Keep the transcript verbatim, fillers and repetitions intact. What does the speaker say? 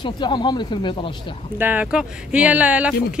تاعهم هم لك ال métrage تاعها. D'accord، هي لا لا.